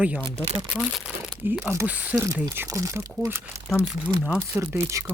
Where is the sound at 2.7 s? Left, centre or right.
Right.